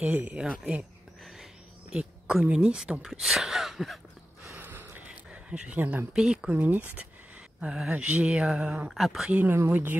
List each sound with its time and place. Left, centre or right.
0.0 s speech: right
1.9 s a sound: centre
2.5 s speech: right
3.0 s speech: centre
4.6 s gasp: right
5.3 s a sound: right
5.8 s speech: right
6.1 s speech: centre
6.5 s speech: right
7.6 s speech: centre
7.9 s speech: right
8.8 s speech: centre
9.7 s speech: right